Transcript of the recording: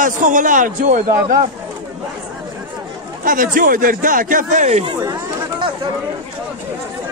خو جوي هذا جوي دردا كافي.